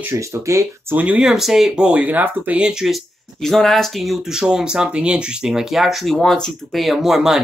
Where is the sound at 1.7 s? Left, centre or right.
Right.